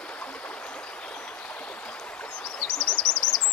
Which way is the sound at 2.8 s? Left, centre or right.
Centre.